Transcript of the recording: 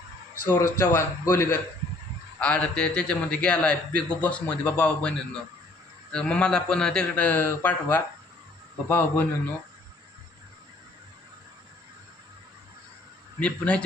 सौरभ चव्हाण गोलीगत आज ते त्याच्यामध्ये गेला आहे बिग बॉसमध्ये भाऊ बहिणींनो. तर मग मला पण तिकडं पाठवा भाऊ बहिणींनो. मी पण.